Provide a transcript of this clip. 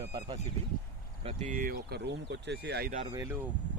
Purpose ఇది. ప్రతి ఒక్క రూమ్కి వచ్చేసి 5-6 వేలు.